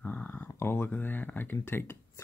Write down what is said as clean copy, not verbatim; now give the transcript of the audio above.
Oh, look at that. I can take